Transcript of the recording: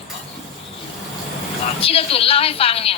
ที่ตาตุ่นเล่าให้ฟังเนี่ย